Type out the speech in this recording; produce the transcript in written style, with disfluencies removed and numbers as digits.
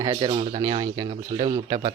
ஹேச்சர் உங்களுக்கு தனியாக வாங்கிக்கோங்க அப்படின்னு சொல்லிட்டு முட்டை 10.